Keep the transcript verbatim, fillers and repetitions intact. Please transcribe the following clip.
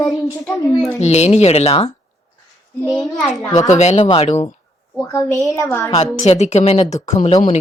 ధరించుట మంచిది. లేని యెడల లేని యెడల ఒకవేళ వాడు ఒకవేళ వాడు అత్యధికమైన దుఃఖములో మునిగి.